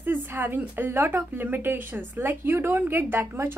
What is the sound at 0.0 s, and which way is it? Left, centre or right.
A woman's voice, right.